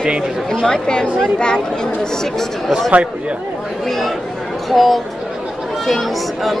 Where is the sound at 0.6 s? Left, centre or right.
Centre.